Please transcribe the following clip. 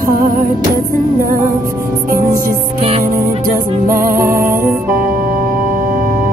Heart, that's enough. Skin's just skin and it doesn't matter.